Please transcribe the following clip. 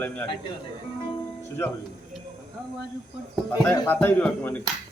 আমি আগে সোজা হয়ে গেল। পাতাই মানে।